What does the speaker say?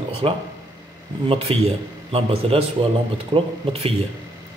الأخرى مطفية، لمبة ال rest ولمبة clock مطفية.